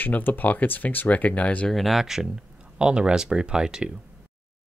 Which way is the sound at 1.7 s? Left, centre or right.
Centre.